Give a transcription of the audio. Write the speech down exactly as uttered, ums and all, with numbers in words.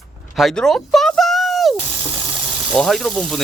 Hydro Pump! 어, Hydro Pump네.